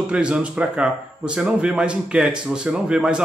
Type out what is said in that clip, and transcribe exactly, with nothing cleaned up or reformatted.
Três anos para cá. Você não vê mais enquetes, você não vê mais